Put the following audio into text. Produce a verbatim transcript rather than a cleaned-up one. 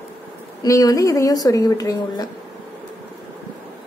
நீங்கள் வந்து இதையும் சொருகி விட்டுறீங்க உள்ள.